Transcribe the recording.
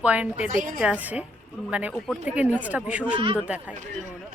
পয়েন্টে দেখতে আসে, মানে উপর থেকে নিচটা ভীষণ সুন্দর দেখায়।